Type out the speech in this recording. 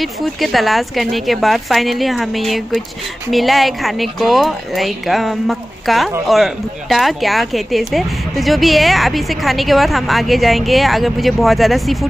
Food के तलाश करने के बाद फाइनली हमें ये कुछ मिला है खाने को, लाइक मक्का और भुट्टा, क्या कहते हैं इसे, तो जो भी है। अभी इसे खाने के बाद हम आगे जाएंगे। अगर मुझे बहुत ज़्यादा सी फूड।